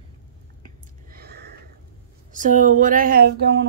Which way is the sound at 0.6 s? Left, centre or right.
Right.